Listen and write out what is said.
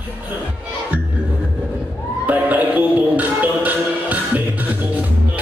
Vai com o bumbum tam tam, vem com o bumbum.